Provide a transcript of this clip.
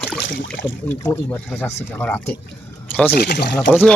ওই মাছটা রাখছি আমার হাতে।